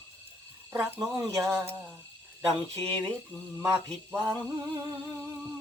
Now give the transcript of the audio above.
รักน้องยา ดังชีวิตมาผิดหวัง